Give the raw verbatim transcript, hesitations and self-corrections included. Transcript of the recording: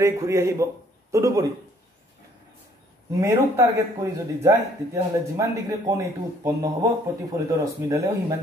ঘূৰি আহিব। তদুপৰি মেৰুক টাৰ্গেট কৰি যদি যায়, তেতিয়াহ'লে যিমান ডিগ্ৰী কোণ এইটো উৎপন্ন হ'ব, প্ৰতিফলিত ৰশ্মিডালেও সিমান।